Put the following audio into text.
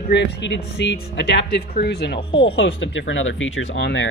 Grips, heated seats, adaptive cruise, and a whole host of different other features on there.